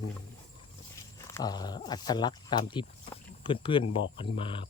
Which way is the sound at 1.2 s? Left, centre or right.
Centre.